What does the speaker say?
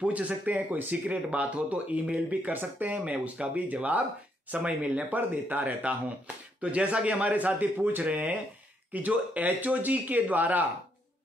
पूछ सकते हैं। कोई सीक्रेट बात हो तो ईमेल भी कर सकते हैं, मैं उसका भी जवाब समय मिलने पर देता रहता हूं। तो जैसा कि हमारे साथी पूछ रहे हैं कि जो HOG के द्वारा